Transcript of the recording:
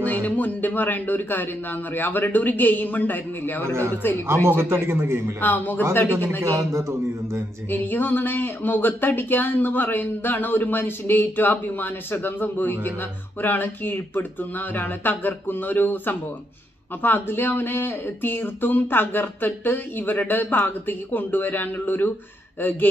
അതിന് മുന്നേ പറയേണ്ട ഒരു കാര്യം എന്താണെന്നറിയോ? അവരുടെ ഒരു ഗെയിം ഉണ്ടായിരുന്നില്ല, അവരുടെ ഒരു സെലിബ്രേഷൻ. മുഖത്തടിക്കുന്ന ഗെയിമിൽ. മുഖത്തടിക്കുന്ന ഗെയിം. എന്താ തോന്നിയത്? എന്താ എനിക്ക് തോന്നണേ, മുഖത്തടിക്കുക എന്ന് പറയുന്നതാണ് ഒരു മനുഷ്യന്റെ ഏറ്റവും അഭിമാനക്ഷതം സംഭവിക്കുന്ന, ഒരാളെ കീഴ്പ്പെടുത്തുന്ന, ഒരാളെ തകർക്കുന്ന ഒരു സംഭവം. അപ്പൊ അതില് അവനെ തീർത്തും തകർത്തിട്ട് ഇവരുടെ ഭാഗത്തേക്ക് കൊണ്ടുവരാനുള്ളൊരു.